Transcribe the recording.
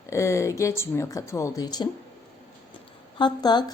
geçmiyor katı olduğu için. Hatta